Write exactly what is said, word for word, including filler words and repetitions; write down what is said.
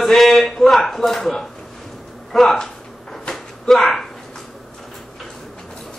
זה plot, plot 뭐야? Plot. Plot.